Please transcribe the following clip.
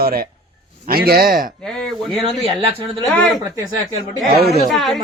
ಅವ್ರೆ ಹಂಗೆ. ಏನಂದ್ರೆ ಎಲ್ಲಾ ಕ್ಷಣದಲ್ಲೂ ದೇವರು ಪ್ರತ್ಯಕ್ಷ ಕೇಳ್ಬಿಟ್ಟು. ಹೌದು.